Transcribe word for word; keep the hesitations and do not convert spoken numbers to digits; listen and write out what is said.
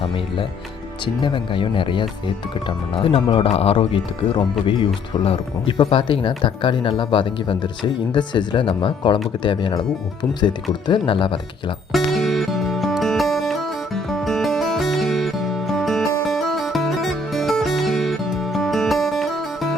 சமையலில் சின்ன வெங்காயம் நிறையா சேர்த்துக்கிட்டோம்னா அது நம்மளோட ஆரோக்கியத்துக்கு ரொம்பவே யூஸ்ஃபுல்லாக இருக்கும். இப்போ பார்த்தீங்கன்னா தக்காளி நல்லா வதங்கி வந்துருச்சு. இந்த ஸ்டேஜில் நம்ம குழம்புக்கு தேவையான அளவு உப்பும் சேர்த்து கொடுத்து நல்லா வதக்கிக்கலாம்.